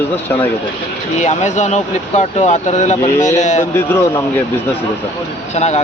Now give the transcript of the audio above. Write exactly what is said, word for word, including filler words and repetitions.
Business ಚೆನ್ನಾಗಿದೆ. ಈ Amazon, Flipkart ಆ ಥರದ್ದೆಲ್ಲ ಬಂದಮೇಲೆ? ಬಂದಿದ್ರು ನಮಗೆ ಬಿಸ್ನೆಸ್ ಇದೆ ಸರ್. ಚೆನ್ನಾಗಿ.